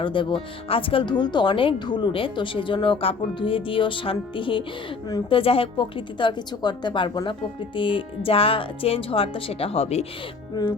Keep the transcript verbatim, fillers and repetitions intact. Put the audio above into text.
দেবো। আজকাল ধুল তো অনেক ধুল উড়ে, তো সেজন্য কাপড় ধুয়ে দিয়েও শান্তি। তো যাই হোক, প্রকৃতি তো আর কিছু করতে পারবো না, প্রকৃতি যা চেঞ্জ হওয়ার তো সেটা হবেই।